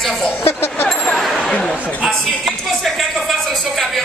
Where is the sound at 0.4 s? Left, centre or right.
Left.